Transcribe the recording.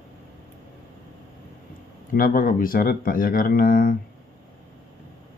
Kenapa kok bisa retak? Ya karena